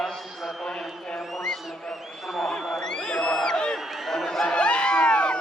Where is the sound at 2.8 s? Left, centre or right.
Left.